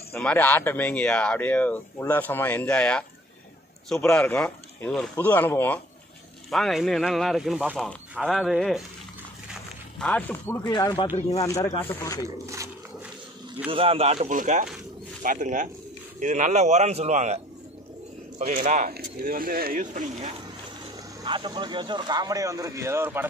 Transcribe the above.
இந்த மாதிரி ஆட்டை மேய்ங்கயா, அப்படியே உல்லாசமாக என்ஜாயாக சூப்பராக இருக்கும். இது ஒரு புது அனுபவம். வாங்க இன்னும் என்னென்னலாம் இருக்குன்னு பார்ப்போம். அதாவது ஆட்டு புழுக்கை யாரும் பார்த்துருக்கீங்களா? அந்த இருக்கு ஆட்டு புழுக்கை. இதுதான் அந்த ஆட்டு புழுக்கை, பார்த்துங்க. இது நல்ல உரம்னு சொல்லுவாங்க, ஓகேங்களா? இது வந்து யூஸ் பண்ணிங்க. ஆட்டு புழுக்கை வச்சு ஒரு காமெடியாக வந்திருக்கு ஏதோ ஒரு படத்தில்.